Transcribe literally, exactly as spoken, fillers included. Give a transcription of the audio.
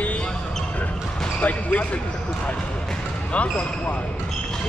Like weeks. Huh? Because why?